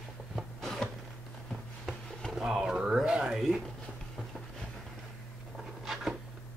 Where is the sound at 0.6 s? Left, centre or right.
Centre.